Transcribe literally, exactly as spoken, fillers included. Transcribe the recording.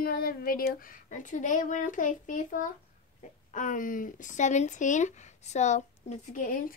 Another video, and today we're gonna play FIFA um seventeen. So let's get into